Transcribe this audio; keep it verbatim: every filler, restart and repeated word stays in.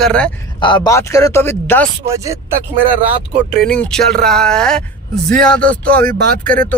कर रहे हैं। आ, बात करें तो अभी दस बजे तक मेरा रात को ट्रेनिंग चल रहा है। जी हाँ दोस्तों, अभी बात करें तो।